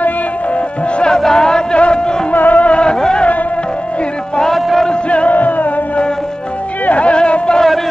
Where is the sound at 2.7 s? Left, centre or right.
Left.